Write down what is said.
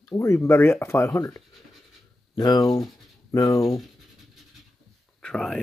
Or even better yet, a 500. No, no. Try.